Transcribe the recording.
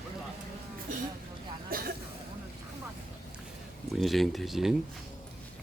문재인 퇴진.